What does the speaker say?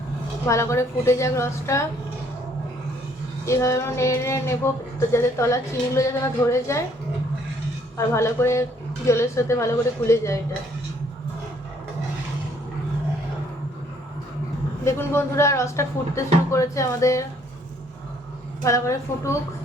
ভালো করে ফুটে যাক রসটা। এভাবে আমরা নেড়ে নেড়ে নেবো তো যাতে তলার চিনিগুলো যাতে না ধরে যায় আর ভালো করে জলের সাথে ভালো করে গুলে যায় এটা। দেখুন বন্ধুরা, রসটা ফুটতে শুরু করেছে আমাদের। ভালো করে ফুটুক।